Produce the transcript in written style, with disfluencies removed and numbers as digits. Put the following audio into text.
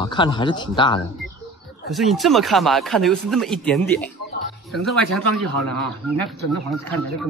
看着还是挺大的。可是你这么看吧，看的又是那么一点点。等这外墙装修好了啊，你那整个房子看起来就更。